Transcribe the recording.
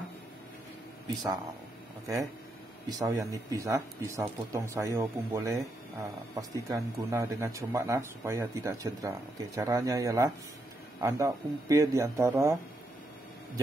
Pisau. Okey. Pisau yang nipis ah, pisau potong sayur pun boleh. Pastikan guna dengan cermat lah supaya tidak cedera. Okey, caranya ialah anda umpil di antara.